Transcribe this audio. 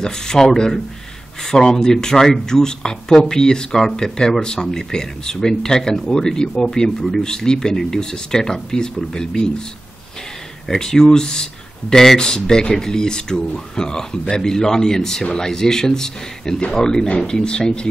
The powder from the dried juice of poppy is called Papaver somniferum. So when taken orally, opium produces sleep and induces a state of peaceful well-being. Its use dates back at least to Babylonian civilizations in the early 19th century.